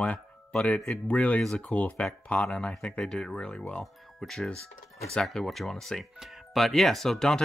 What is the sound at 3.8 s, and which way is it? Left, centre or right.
Speech, centre.